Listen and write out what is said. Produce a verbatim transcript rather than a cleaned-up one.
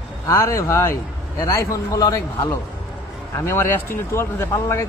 আরে ভাই, এর আইফোন বলে অনেক ভালো। আমি আমার S twenty two আলট্রাতে পাল্লা লাগাই।